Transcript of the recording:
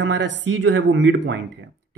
हमारा सी जो है वो मिड पॉइंट है।